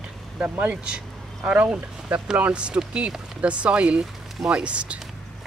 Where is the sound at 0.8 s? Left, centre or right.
Right.